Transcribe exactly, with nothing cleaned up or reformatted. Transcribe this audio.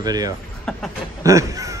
Video.